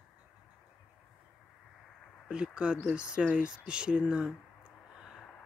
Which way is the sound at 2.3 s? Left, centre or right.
Centre.